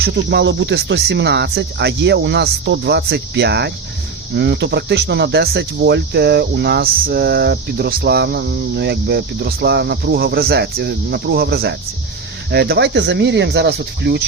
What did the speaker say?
Що тут мало бути 117, а є у нас 125, то практично на 10 вольт у нас підросла, ну, якби підросла напруга в розетці. Давайте заміряємо зараз, от включимо.